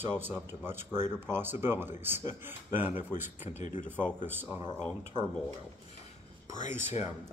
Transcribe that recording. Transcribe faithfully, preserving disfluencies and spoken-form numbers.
Ourselves up to much greater possibilities than if we continue to focus on our own turmoil. Praise Him.